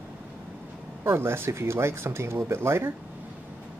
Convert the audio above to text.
Or less if you like, something a little bit lighter.